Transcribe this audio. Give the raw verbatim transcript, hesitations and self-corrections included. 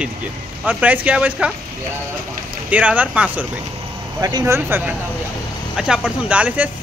देखिए, और प्राइस क्या है इसका? तेरह हज़ार पाँच सौ रुपये, thirteen thousand five hundred. अच्छा, परसों डाले से।